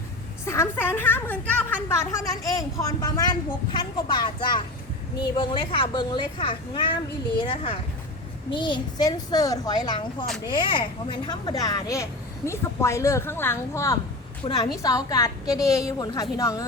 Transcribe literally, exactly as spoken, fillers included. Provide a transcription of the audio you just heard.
สามแสนห้าหมื่นเก้าพัน บาทเท่านั้นเองผ่อนประมาณ หกพัน กว่าบาทจ้ะ นี่เบิงเลยค่ะ เบิงเลยค่ะ งามอีหลีนะคะ มีเซ็นเซอร์ถอยหลังพร้อมเด้เพราะแม่นธรรมดาเด้ มีสปอยเลอร์ข้างหลังพร้อม คุณอามีเสาอากาศเกเดอยู่ผลค่ะพี่น้อง.